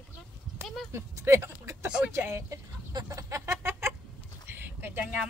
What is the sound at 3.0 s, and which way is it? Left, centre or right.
Music, right.